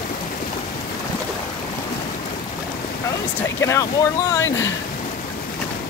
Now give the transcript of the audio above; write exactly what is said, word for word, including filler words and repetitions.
Oh, he's taking out more line.